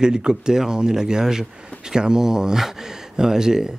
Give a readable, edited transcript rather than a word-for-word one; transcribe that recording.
L'hélicoptère en élagage, j'ai carrément, ouais,